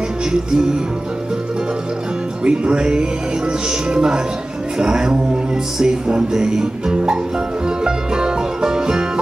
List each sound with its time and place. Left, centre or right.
2.4 s music: right